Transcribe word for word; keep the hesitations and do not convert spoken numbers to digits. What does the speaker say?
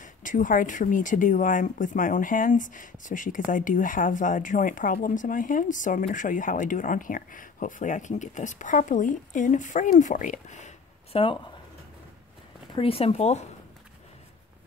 Too hard for me to do with my own hands, especially because I do have uh, joint problems in my hands. So I'm gonna show you how I do it on here. Hopefully I can get this properly in frame for you. So, pretty simple.